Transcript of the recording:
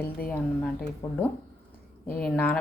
Healthy అన్నమాట ఈ food. ఈ నాన.